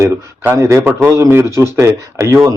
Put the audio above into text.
కానీ రేపటి రోజు మీరు చూస్తే అయ్యో.